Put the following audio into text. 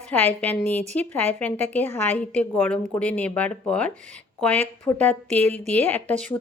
Fry pan নিয়েছি। Fry প্যানটাকে high হিটে গরম করে নেবার পর কয়েক ফোঁটা তেল দিয়ে একটা।